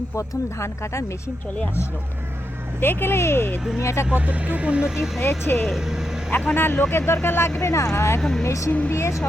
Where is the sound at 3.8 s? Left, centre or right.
Left.